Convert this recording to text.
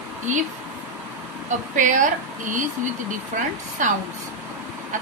If a pair is with different sounds.